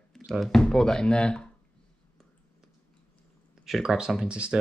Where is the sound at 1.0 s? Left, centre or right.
Left.